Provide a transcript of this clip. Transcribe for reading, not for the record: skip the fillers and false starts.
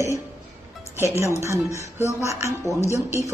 Hết lòng thành, hương hoa ăn uống dâng y phục.